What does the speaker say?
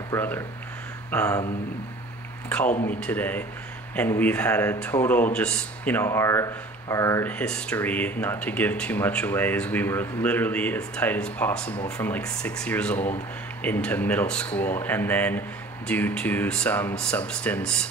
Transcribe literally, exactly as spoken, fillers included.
Brother um, called me today, and we've had a total just, you know, our our history, not to give too much away, is we were literally as tight as possible from like six years old into middle school, and then due to some substance.